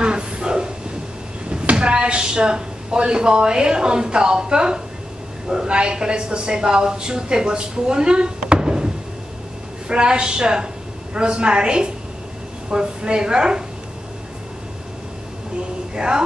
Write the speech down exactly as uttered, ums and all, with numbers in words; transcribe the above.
Fresh olive oil on top, like let's go say about two tablespoons. Fresh rosemary for flavor. There you go.